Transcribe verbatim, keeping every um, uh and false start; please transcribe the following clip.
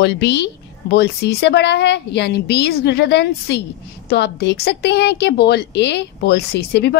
Ball B ball C से बड़ा है, यानी B is greater than C। तो आप देख सकते हैं कि बॉल ए बॉल सी से भी।